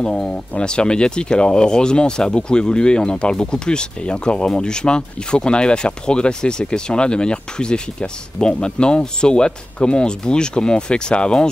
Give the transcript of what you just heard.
Dans la sphère médiatique. Alors heureusement, ça a beaucoup évolué, on en parle beaucoup plus. Et il y a encore vraiment du chemin. Il faut qu'on arrive à faire progresser ces questions-là de manière plus efficace. Bon, maintenant, so what? Comment on se bouge? Comment on fait que ça avance?